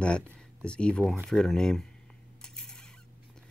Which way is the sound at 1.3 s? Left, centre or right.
Centre.